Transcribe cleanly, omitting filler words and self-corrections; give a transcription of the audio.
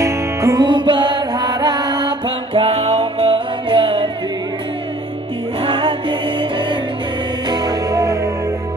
Ku berharap engkau mengerti di hati ini.